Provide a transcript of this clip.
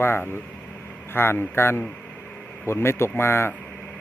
ว่า ผ่านการ ฝนไม่ตกมา